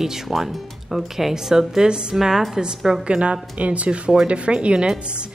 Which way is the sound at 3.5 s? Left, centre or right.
Right.